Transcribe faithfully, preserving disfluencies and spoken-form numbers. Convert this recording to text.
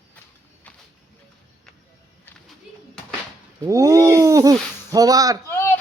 ও হবার।